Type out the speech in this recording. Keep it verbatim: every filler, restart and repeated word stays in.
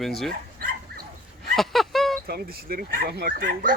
Benziyor. Tam dişilerin kızanmakta olduğu.